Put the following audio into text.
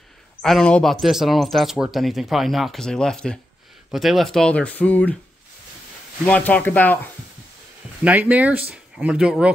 I don't know about this. I don't know if that's worth anything. Probably not because they left it. But they left all their food. You want to talk about nightmares? I'm going to do it real